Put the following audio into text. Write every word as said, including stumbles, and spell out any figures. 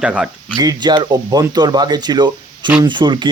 ঘাট। গির্জার অভ্যন্তর ভাগে ছিল চুনসুরকি।